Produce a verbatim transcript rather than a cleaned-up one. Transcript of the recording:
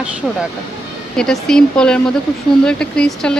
পাঁচশো টাকা। এটা সিম্পলের মধ্যে খুব সুন্দর একটা ক্রিস্টালের।